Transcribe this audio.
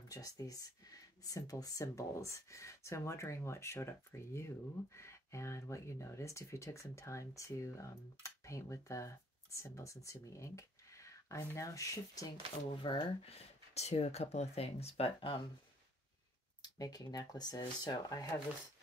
Just these simple symbols. So I'm wondering what showed up for you and what you noticed if you took some time to paint with the symbols in Sumi ink. I'm now shifting over to a couple of things, but making necklaces. So I have this.